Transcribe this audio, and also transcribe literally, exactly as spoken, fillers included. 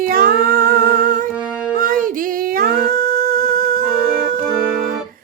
আয়, আয় রে আয়।